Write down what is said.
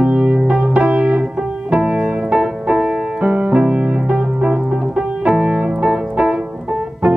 (no speech)